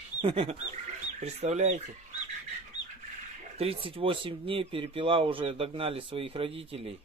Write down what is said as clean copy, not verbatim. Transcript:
Представляете? 38 дней перепела уже догнали своих родителей.